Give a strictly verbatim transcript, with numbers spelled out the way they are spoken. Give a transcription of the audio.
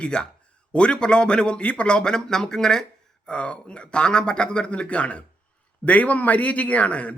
ഒരു പ്രലോഭനവും, ഈ പ്രലോഭനം നമുക്കിങ്ങനെ ആ, താങ്ങാൻ പറ്റാത്ത തരത്തിൽ നിൽക്കുകയാണ്. ദൈവം മരീചികയാണ്.